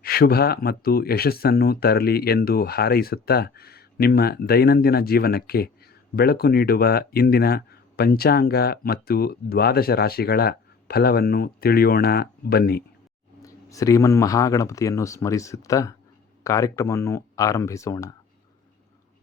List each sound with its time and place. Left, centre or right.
0.0 s speech: left
13.4 s speech: centre